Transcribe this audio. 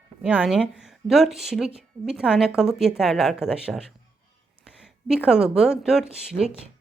Yani 4 kişilik bir tane kalıp yeterli arkadaşlar. Bir kalıbı 4 kişilik.